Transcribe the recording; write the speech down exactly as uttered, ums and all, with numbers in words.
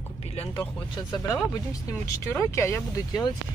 Купили. Антоху вот сейчас забрала, будем с ним учить уроки, а я буду делать.